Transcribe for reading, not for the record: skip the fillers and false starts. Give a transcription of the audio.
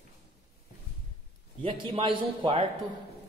E aqui mais um quarto.